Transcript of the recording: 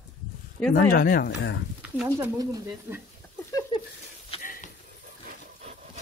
여자야? 남자 아니야. 예. 남자 먹으면 돼.